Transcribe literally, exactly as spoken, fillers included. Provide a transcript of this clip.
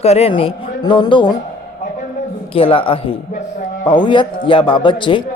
यांनी नोंदवून केला आहे. पाहूयात याबाबतचे.